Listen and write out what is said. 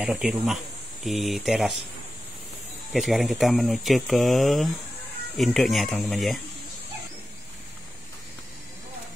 Taruh di rumah, di teras. Oke, sekarang kita menuju ke induknya teman-teman ya.